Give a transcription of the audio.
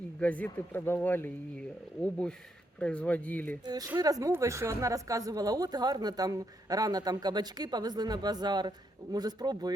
И газеты продавали, и обувь производили. Йшли розмови, що одна розказувала, от гарно там рано там кабачки повезли на базар, може, спробуй.